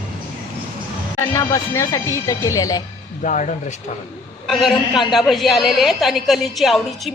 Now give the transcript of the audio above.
त्यांना बसण्यासाठी इथं केलेलं आहे. Garden restaurant. गरम कांदा भजी आलेले आहेत आणि कलीची आवडीची.